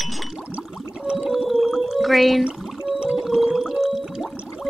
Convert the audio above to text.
Green.